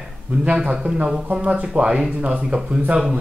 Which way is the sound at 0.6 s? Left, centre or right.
Right.